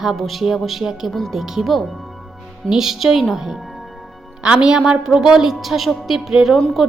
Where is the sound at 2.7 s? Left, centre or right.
Centre.